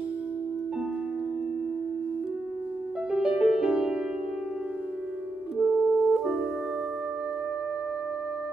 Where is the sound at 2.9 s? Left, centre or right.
Centre.